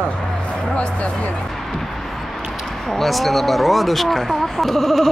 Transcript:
Просто, блин. Масляна бородушка.